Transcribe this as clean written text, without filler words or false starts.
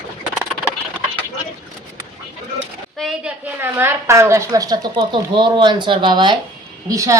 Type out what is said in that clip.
তো এই দেখেন আমার পাঙ্গাস মাছটা তো কত বড় আনসার বাবাই, বিশাল।